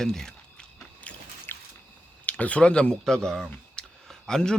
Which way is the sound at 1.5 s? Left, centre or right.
Left.